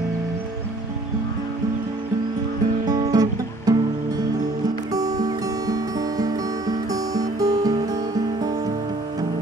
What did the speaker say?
(no speech)